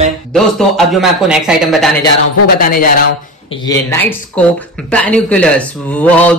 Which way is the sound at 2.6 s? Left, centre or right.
Left.